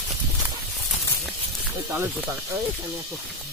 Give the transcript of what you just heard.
Oi, tale juta. Oi, kami aku.